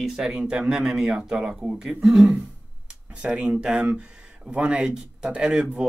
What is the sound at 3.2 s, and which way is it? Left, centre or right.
Speech, right.